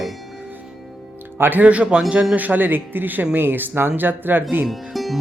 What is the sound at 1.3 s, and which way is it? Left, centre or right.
Speech, right.